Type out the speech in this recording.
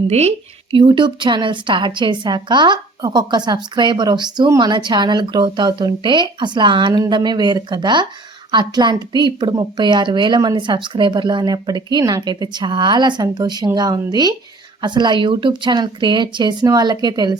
YouTube channel start చేశాక ఒక్కొక్క subscriber వస్తూ మన ఛానల్ గ్రోత్ అవుతుంటే అసలు ఆనందమే వేరు కదా. అట్లాంటిది ఇప్పుడు 36,000 మంది సబ్స్క్రైబర్లు అనేప్పటికీ నాకైతే చాలా సంతోషంగా ఉంది. అసలు ఆ YouTube channel create చేసిన వాళ్ళకే తెలుసు.